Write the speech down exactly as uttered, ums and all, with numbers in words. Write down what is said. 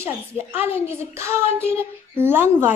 Dass wir alle in dieser Quarantäne langweilig.